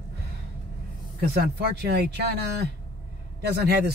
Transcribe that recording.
Because unfortunately, China doesn't have the